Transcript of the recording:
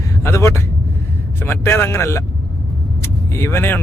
അത് പോട്ടെ. പക്ഷെ മറ്റേതങ്ങനല്ല. ഇവനെ.